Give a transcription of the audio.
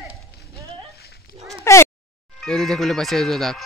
এইটো দেখিবলৈ পাইছে, এইটো তাক।